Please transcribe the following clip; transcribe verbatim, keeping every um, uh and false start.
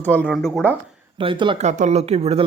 రెండు కూడా రైతుల ఖాతాల్లోకి విడుదల.